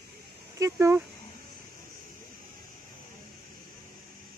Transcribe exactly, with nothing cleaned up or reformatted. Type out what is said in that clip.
Cute, no?